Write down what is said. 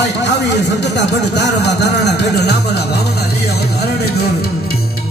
આવી સંકટા બડ તારવા તારણા ભેડો લાંબલા ભાવના લીયા ધરણી દોર.